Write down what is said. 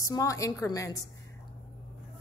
Small increments.